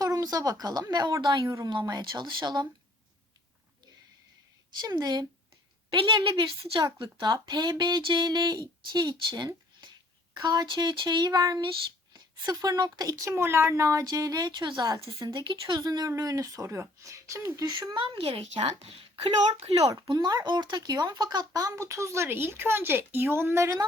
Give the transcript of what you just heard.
Sorumuza bakalım ve oradan yorumlamaya çalışalım. Şimdi belirli bir sıcaklıkta PbCl2 için KÇÇ'yi vermiş. 0,2 molar NaCl çözeltisindeki çözünürlüğünü soruyor. Şimdi düşünmem gereken klor klor, bunlar ortak iyon, fakat ben bu tuzları ilk önce iyonlarına